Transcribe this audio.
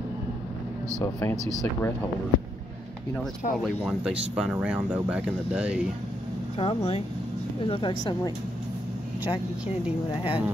It's a fancy cigarette holder. You know, that's probably one they spun around, though, back in the day. Probably. It looked like something like Jackie Kennedy would have had.